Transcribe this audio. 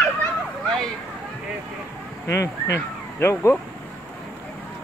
जाऊ, गो.